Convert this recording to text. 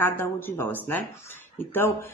Cada um de nós, né? Então,